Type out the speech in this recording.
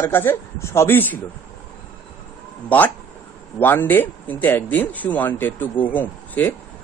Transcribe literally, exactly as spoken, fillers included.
কাছে সবই ছিল। But one day, কিন্তু একদিন, she wanted to go home. Say.